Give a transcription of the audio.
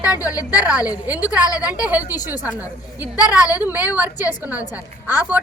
అంటే వాళ్ళు ఇద్దరు రాలేదు. ఎందుకు రాలేదంటే హెల్త్ ఇష్యూస్ అన్నారు. ఇద్దరు రాలేదు, మేము వర్క్ చేసుకున్నాం సార్. ఆ ఫోటో.